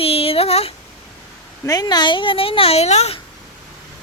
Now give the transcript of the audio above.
4นะคะ ไหนๆก็ไหนๆละ